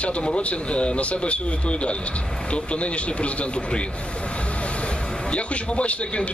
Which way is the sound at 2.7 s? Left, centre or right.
Left.